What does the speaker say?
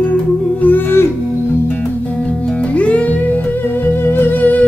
(no speech)